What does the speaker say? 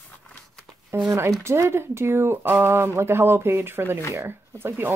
And then I did do like a hello page for the new year. That's like the